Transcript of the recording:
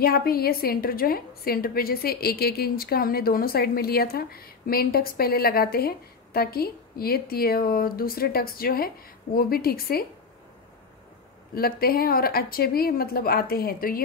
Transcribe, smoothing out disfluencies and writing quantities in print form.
यहाँ पे ये सेंटर जो है, सेंटर पे जैसे एक एक इंच का हमने दोनों साइड में लिया था, मेन टक्स पहले लगाते हैं ताकि ये दूसरे टक्स जो है वो भी ठीक से लगते हैं और अच्छे भी मतलब आते हैं। तो ये।